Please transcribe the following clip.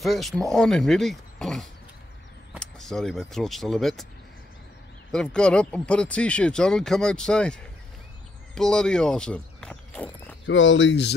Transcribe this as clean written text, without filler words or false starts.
First morning, really. Sorry, my throat's still a bit. That I've got up and put a t-shirt on and come outside. Bloody awesome. Got all these.